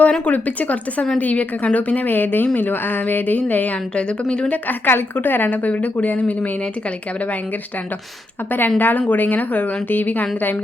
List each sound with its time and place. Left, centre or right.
0.0 s a woman's voice: left
3.9 s speech: centre
4.5 s a woman's voice: left
8.4 s a woman's voice: left